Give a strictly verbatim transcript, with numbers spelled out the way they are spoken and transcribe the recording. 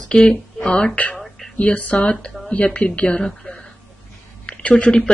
के आठ या सात या फिर ग्यारह छोटी छोटी।